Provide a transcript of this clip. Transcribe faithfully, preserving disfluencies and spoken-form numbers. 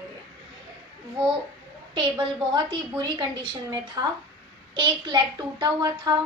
वो टेबल बहुत ही बुरी कंडीशन में था, एक लेग टूटा हुआ था।